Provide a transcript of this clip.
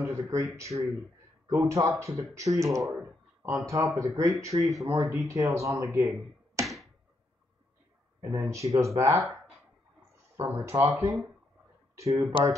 Under the great tree. Go talk to the Treelord on top of the great tree for more details on the gig. And then she goes back from her talking to